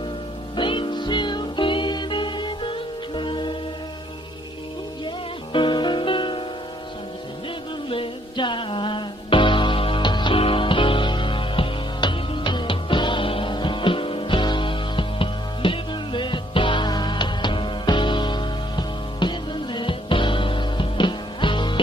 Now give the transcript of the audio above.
Makes you give in and cry. Oh yeah. Live and let die. Live and let die. Live and let die. Live and let die.